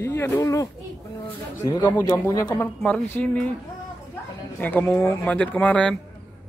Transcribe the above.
Iya dulu. Sini kamu jambunya kemarin sini. Yang kamu manjat kemarin.